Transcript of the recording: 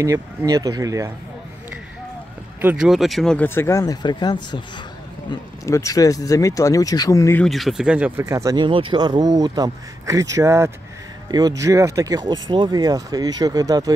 Нету жилья. Тут живет очень много цыган, африканцев. Вот что я заметил, они очень шумные люди, что цыгане, африканцы. Они ночью орут, там, кричат. И вот живя в таких условиях, еще когда твои